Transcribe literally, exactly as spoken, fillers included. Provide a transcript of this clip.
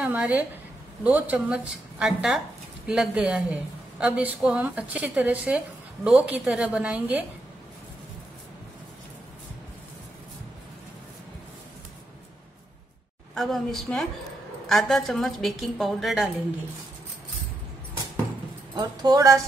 हमारे दो चम्मच आटा लग गया है। अब इसको हम अच्छी तरह से डो की तरह बनाएंगे। अब हम इसमें आधा चम्मच बेकिंग पाउडर डालेंगे और थोड़ा